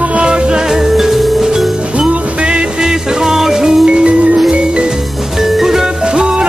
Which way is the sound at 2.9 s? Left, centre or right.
Centre.